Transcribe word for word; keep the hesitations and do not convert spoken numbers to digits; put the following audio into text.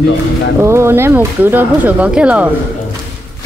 Ồ, nếu một cứ đâu có sổ có cái lò.